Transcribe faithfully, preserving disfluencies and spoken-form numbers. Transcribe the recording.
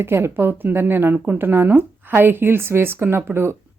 Help అవుతుందని నేను అనుకుంటున్నాను. హై హీల్స్ వేసుకున్నప్పుడు.